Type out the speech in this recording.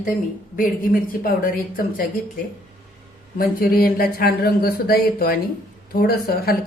इथं मी बेडगी मिरची पावडर 1 चमचा घेतले. मंचुरियनला छान रंगसुद्धा येतो आणि थोडंसं हलकं.